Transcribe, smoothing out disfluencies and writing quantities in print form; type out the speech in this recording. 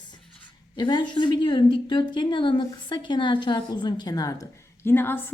Ben şunu biliyorum. Dikdörtgenin alanı kısa kenar çarpı uzun kenardı. Yine aslında